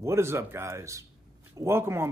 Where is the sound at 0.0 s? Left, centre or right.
Right.